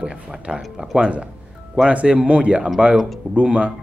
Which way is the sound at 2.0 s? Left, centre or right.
Right.